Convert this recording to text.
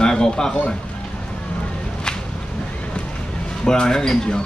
来500块来，无人会晓淹钱。